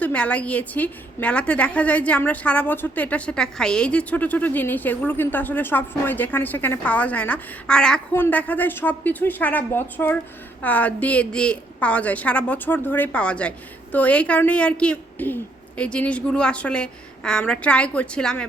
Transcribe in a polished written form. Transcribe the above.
মেলা গিয়েছি, মেলাতে দেখা যায় যে আমরা সারা বছর তো এটা সেটা খাই, এই যে ছোট ছোট জিনিস এগুলো কিন্তু আসলে সব সময় যেখানে সেখানে পাওয়া যায় না। আর এখন দেখা যায় সব কিছুই সারা বছর দিয়ে দিয়ে পাওয়া যায়, সারা বছর ধরে পাওয়া যায়। তো এই কারণেই আর কি এই জিনিসগুলো আসলে আমরা ট্রাই করছিলাম।